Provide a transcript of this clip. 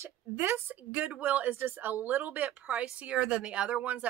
This Goodwill is just a little bit pricier than the other ones.